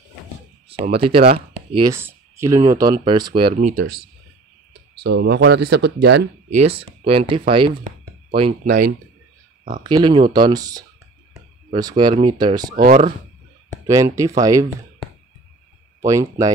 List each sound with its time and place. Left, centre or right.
0.7 s speech: right
3.7 s speech: right
5.0 s speech: right
6.6 s speech: centre
9.8 s speech: centre
12.7 s speech: right
13.8 s speech: centre
16.1 s speech: centre